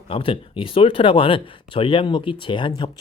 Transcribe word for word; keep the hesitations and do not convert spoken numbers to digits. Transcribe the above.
아무튼 이 솔트라고 하는 전략무기 제한 협정.